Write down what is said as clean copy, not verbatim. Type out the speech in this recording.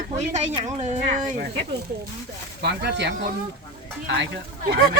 ปุ๋ยใส่หยังเลย ฟังแค่เสียงคนขายเถอะหวานไหม